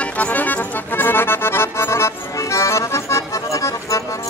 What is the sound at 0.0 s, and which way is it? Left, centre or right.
Accordion, centre.